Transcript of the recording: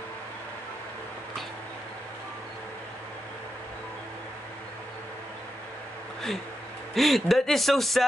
That is so sad.